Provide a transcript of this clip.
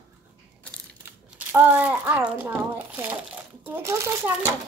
I don't know. Do it look like I'm